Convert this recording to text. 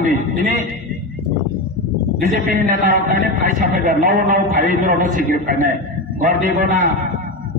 Tini BJP ni neta rok tani phai saphaiba nogo nogo phaiwi norokno sikiri phainai. Ghor dibo na,